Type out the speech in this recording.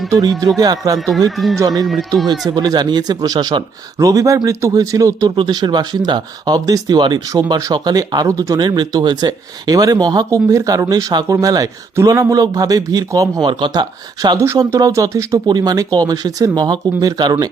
হৃদরোগে আক্রান্ত হয়ে 3 জনের মৃত্যু হয়েছে বলে জানিয়েছে প্রশাসন। রবিবার মৃত্যু হয়েছিল উত্তরপ্রদেশের বাসিন্দা অবদেশ তিওয়ারির। সোমবার সকালে আরও দুজনের মৃত্যু হয়েছে। এবারে মহাকুম্ভের কারণে সাগর মেলায় তুলনামূলকভাবে ভিড় কম হওয়ার কথা। সাধু সন্তরাও যথেষ্ট পরিমাণে কম এসেছেন মহাকুম্ভের কারণে।